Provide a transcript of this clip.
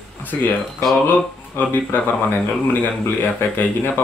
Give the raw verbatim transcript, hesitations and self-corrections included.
Asik ya. Kalau lo lebih prefer mana? Lo mendingan beli efek kayak gini apa?